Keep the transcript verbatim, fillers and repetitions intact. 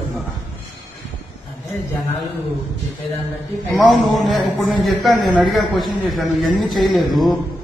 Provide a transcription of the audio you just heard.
అంటే జనాలు చెప్పేదాన్ని బట్టి. అవును, నే- ఇప్పుడు నేను చెప్పాను, నేను అడిగాను, క్వశ్చన్ చేశాను, ఇవన్నీ చేయలేదు.